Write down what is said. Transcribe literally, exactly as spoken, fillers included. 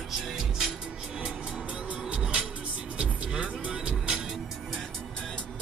Murder?